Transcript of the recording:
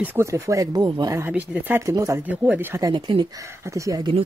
Bis kurz bevor er geboren wurde, habe ich diese Zeit genutzt, also die Ruhe, die ich hatte in der Klinik, hatte ich ja genutzt.